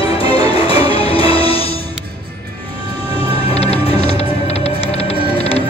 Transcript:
(no speech)